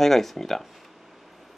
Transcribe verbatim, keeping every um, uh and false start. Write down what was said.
차이가 있습니다.